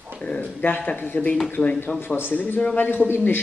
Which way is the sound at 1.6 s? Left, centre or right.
Left.